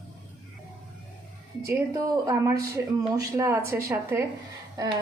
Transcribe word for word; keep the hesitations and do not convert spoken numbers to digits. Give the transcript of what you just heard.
যেহেতু আমার মশলা আছে সাথে।